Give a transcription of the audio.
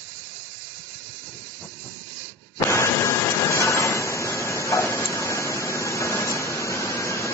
(no speech)